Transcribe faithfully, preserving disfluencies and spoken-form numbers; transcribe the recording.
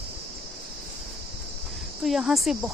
तो यहाँ से बहुत।